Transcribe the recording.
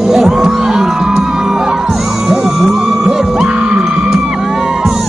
Hey. Hey. Hey.